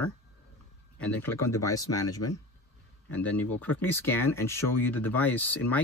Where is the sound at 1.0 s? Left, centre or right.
Centre.